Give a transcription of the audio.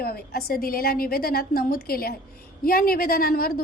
असे दिलेल्या निवेदनात नमूद केले आहे. या निवेदनांवर.